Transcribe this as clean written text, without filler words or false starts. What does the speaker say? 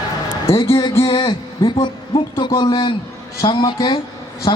এগিয়ে গিয়ে বিপদ মুক্ত করলেন সাংমাকে।